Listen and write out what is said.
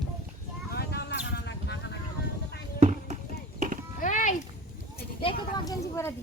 এই দেখো, তোমার গেঞ্জি পরে।